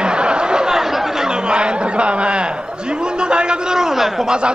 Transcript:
お前んとこはお前。自分の大学だろお前。駒沢。